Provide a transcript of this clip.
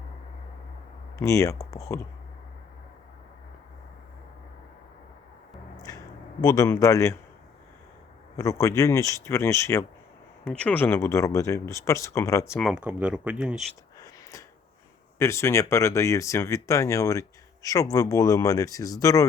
Ніяку, походу. Будемо далі рукодільничати. Верніше, я нічого вже не буду робити. Я буду з персиком гратися, мамка буде рукодільничати. Персюня передає всім вітання, говорить, щоб ви були в мене всі здорові.